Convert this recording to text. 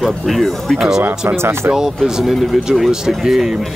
Club for you. Because ultimately golf is an individualistic game.